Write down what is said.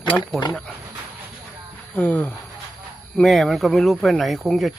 น้ำฝนอ่ะ เออ แม่มันก็ไม่รู้ไปไหน คงจะ